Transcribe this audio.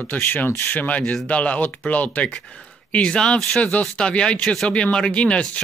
To się trzymać z dala od plotek. I zawsze zostawiajcie sobie margines.